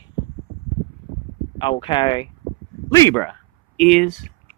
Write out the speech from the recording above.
Okay. Libra is